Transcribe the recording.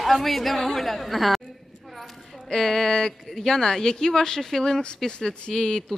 А ми йдемо гуляти. Яна, які ваші feelings після цієї?